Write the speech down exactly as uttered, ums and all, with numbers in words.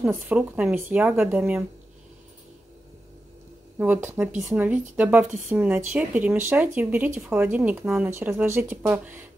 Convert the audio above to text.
С фруктами, с ягодами. Вот написано, видите, добавьте семена чиа, перемешайте и уберите в холодильник на ночь. Разложите по